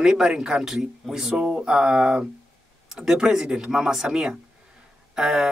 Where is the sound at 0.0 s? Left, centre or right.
Centre.